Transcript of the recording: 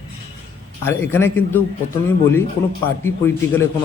আর এখানে কিন্তু প্রথমেই বলি, কোনো পার্টি পলিটিক্যালের কোনো